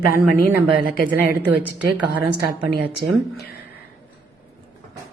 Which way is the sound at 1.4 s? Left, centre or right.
Centre.